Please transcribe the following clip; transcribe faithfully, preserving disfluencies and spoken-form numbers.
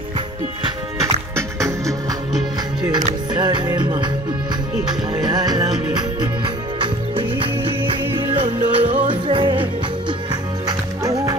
Jerusalema ikhaya lami ilondoloze.